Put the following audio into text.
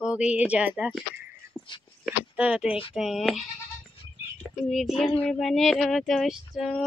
हो गई है ज़्यादा। तो देखते हैं, वीडियो में बने रहो दोस्तों।